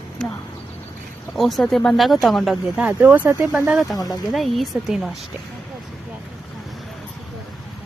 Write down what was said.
ಹೋದ ಸತಿ ಬಂದಾಗ ತೊಗೊಂಡೋಗಿದ್ದ, ಅದ್ರ ಹೋದ ಸತಿ ಬಂದಾಗ ತೊಗೊಂಡೋಗಿದ್ದ, ಈ ಸತಿನೂ ಅಷ್ಟೇ.